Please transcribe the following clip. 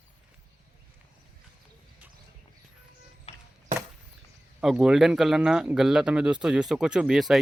આ ગોલ્ડન કલરના ગલ્લા તમે દોસ્તો જોઈ શકો છો, બે સાઈઝ.